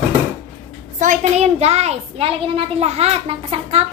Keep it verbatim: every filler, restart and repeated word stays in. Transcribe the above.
So, ito na yun guys. Ilalagay na natin lahat ng kasangkapan.